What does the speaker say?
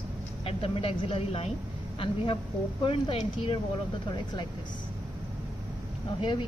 At the mid-axillary line, and we have opened the anterior wall of the thorax like this. Now here we